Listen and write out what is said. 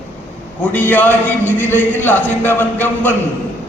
கொடியாகி மிதிலையில் அசைந்தவன் Kamban.